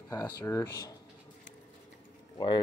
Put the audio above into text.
Capacitors. Wire.